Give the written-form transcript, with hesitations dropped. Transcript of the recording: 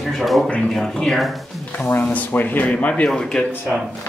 Here's our opening down here. Come around this way here. You might be able to get